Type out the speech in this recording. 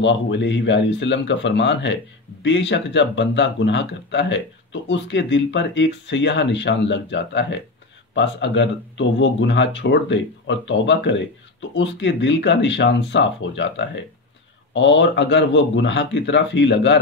अलैहि वसल्लम का फरमान है, बेशक जब बंदा गुनाह करता है तो उसके दिल पर एक स्याह निशान लग जाता है। बस अगर तो वो गुनाह छोड़ दे और तौबा करे तो उसके दिल का निशान साफ हो जाता है, और अगर वो गुनाह की तरफ ही लगा।